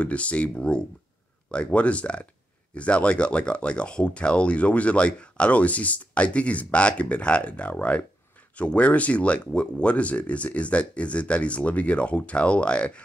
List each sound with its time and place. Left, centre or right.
0.0 s speech: left